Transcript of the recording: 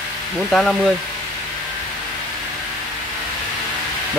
4850.